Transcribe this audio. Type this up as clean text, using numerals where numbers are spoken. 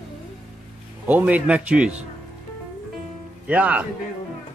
Homemade mac cheese. Yeah.